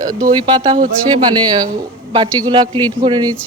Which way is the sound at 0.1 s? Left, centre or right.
Centre.